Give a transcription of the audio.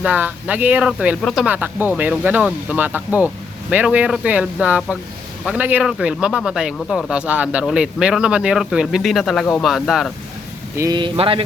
Na nag-error 12 pero tumatakbo. Mayroong ganon, tumatakbo. Mayroong error 12 na pag nag-error 12, mamamatay ang motor tapos aandar ulit. Mayroon naman error 12, hindi na talaga umaandar. Eh, marami.